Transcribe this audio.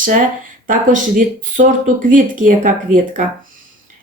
Ще також від сорту квітки, яка квітка.